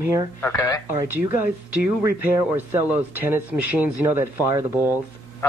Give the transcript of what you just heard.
Here. Okay. All right, do you repair or sell those tennis machines, you know, that fire the balls?